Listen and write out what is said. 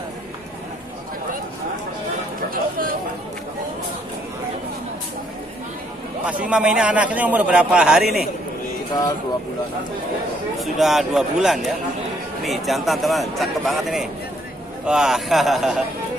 Mas Imam, ini anaknya umur berapa hari nih? Sekitar 2 bulanan. Sudah 2 bulan ya. Nih jantan teman, cakep banget ini. Wah.